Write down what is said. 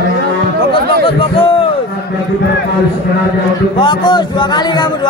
Fokus, fokus, fokus. Bagi Perpal sebenarnya untuk Fokus dua kali kamu, dua.